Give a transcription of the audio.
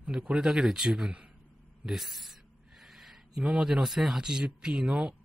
で、これだけで十分です。今までの 1080p の